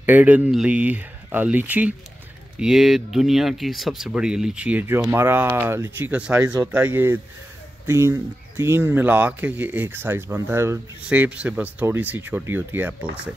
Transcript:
Aiden लीची, ये दुनिया की सबसे बड़ी लीची है। जो हमारा लीची का साइज़ होता है ये तीन मिला के ये एक साइज़ बनता है। सेब से बस थोड़ी सी छोटी होती है एप्पल से।